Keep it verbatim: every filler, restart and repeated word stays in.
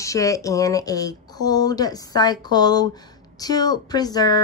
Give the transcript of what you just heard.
In a cold cycle to preserve.